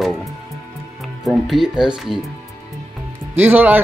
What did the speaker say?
From PSE. These are